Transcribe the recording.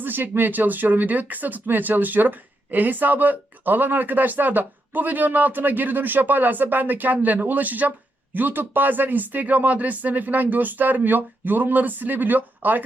Hızlı çekmeye çalışıyorum videoyu. Kısa tutmaya çalışıyorum. Hesabı alan arkadaşlar da bu videonun altına geri dönüş yaparlarsa ben de kendilerine ulaşacağım. YouTube bazen Instagram adreslerini falan göstermiyor. Yorumları silebiliyor.